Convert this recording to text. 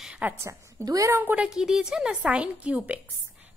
আচ্ছা, দুয়ের অঙ্কটা কি দিয়েছে না sine cube x.